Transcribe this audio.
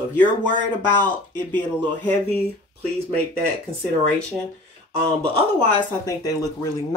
If you're worried about it being a little heavy, please make that consideration. But otherwise, I think they look really